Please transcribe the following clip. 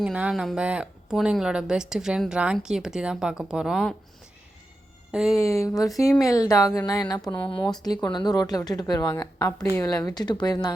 நம்ம பூனைங்களோட best friend ராங்கியை பற்றி தான் பார்க்க போகிறோம். ஒரு ஃபீமேல் டாகுன்னா என்ன பண்ணுவோம், மோஸ்ட்லி கொண்டு வந்து ரோட்டில் விட்டுட்டு போயிடுவாங்க. அப்படி இவளை விட்டுட்டு போயிருந்தாங்க.